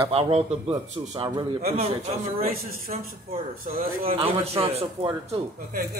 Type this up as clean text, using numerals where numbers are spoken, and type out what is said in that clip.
I wrote the book too, so I really appreciate your support. I'm a racist Trump supporter, so that's why I'm a Trump supporter too. Okay, good.